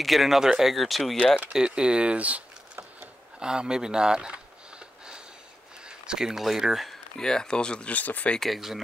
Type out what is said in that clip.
Get another egg or two yet. It is, maybe not. It's getting later. Yeah, those are just the fake eggs in there.